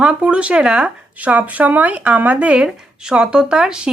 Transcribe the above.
মহাপুরুষেরা সবসময় আমাদের সততার।